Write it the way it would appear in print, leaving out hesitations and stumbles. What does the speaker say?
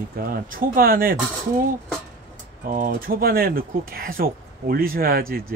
그러니까 초반에 넣고 계속 올리셔야지.